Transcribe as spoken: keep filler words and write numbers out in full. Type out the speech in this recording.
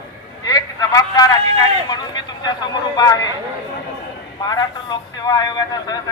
एक जबाबदार अधिकारी म्हणून मी तुमच्या समोर उभा आहे. महाराष्ट्र लोकसेवा आयोगाचा.